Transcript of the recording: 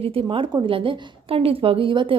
ರೀತಿ ಮಾಡ್ಕೊಂಡಿಲ್ಲ ಅಂದರೆ ಖಂಡಿತವಾಗಿ ಇವತ್ತೇ.